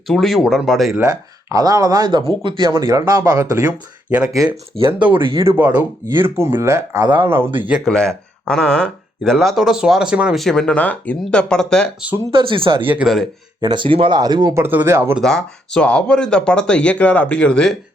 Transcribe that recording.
துளியும் உடன்பாடே இல்லை. அதனால தான் இந்த மூக்குத்தி அம்மன் இரண்டாம் பாகத்துலேயும் எனக்கு எந்த ஒரு ஈடுபாடும் ஈர்ப்பும் இல்லை. அதால் நான் வந்து இயக்கலை. ஆனால் இதெல்லாத்தோட சுவாரஸ்யமான விஷயம் என்னென்னா, இந்த படத்தை சுந்தர் சி சார் இயக்குறாரு. என்னை சினிமாவில் அறிமுகப்படுத்துறதே அவர் தான். ஸோ அவர் இந்த படத்தை இயக்குறாரு அப்படிங்கிறது.